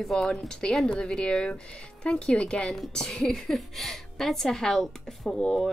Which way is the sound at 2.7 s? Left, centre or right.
Centre.